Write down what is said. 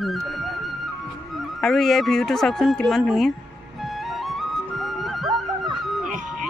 আৰু ইয়াৰ ভিউটো চাওকচোন কিমান ধুনীয়া।